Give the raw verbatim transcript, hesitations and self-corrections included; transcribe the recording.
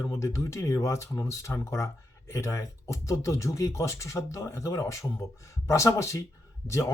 মধ্যে দুইটি নির্বাচন অনুষ্ঠান করা এটা অত্যন্ত ঝুঁকি, কষ্টসাধ্য, একেবারে অসম্ভব। পাশাপাশি যে।